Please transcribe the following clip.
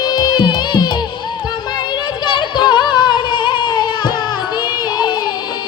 কামাই রোজগার করে আনি।